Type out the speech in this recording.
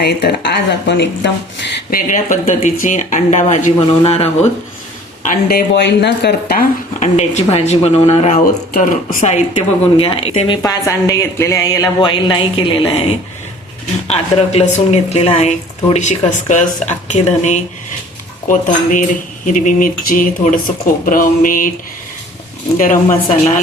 आहे. तर आज आपण एकदम वेगळ्या पद्धतीची अंडा भाजी बनवणार आहोत. अंडे बॉईल न करता अंड्याची भाजी बनवणार आहोत. तर साहित्य बघून घ्या. इथे मी 5 अंडे घेतलेले आहे, याला बॉईल नाही केलेलं आहे. अद्रक लसूण घेतलेला आहे, थोडीशी खसखस, अख्खे धने, कोथिंबीर, हिरवी मिरची, थोडंसं खोबरं, मीठ, गरम मसाला.